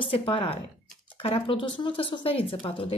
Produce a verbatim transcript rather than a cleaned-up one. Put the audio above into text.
Separare care a produs multă suferință, patru de